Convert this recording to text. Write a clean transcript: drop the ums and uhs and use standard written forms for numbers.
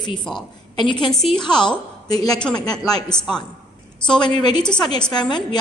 Freefall. And you can see how the electromagnet light is on. So when we're ready to start the experiment, we